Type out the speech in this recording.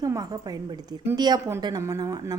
அதிகமாக பயன்படுத்தி இந்தியா போன்ற நம்ம.